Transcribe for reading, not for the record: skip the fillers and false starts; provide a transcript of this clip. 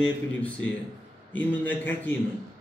Эпилепсии. Именно какими?